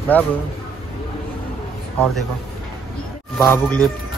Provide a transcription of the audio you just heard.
बाबू। और देखो बाबू के लिए।